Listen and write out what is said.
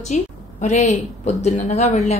ఒరే పొద్దున్ననగా వెళ్ళాం.